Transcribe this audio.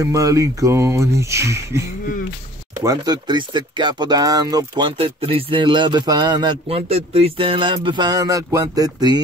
Malinconici. Quanto è triste il Capodanno, quanto è triste la Befana, quanto è triste la Befana, quanto è triste.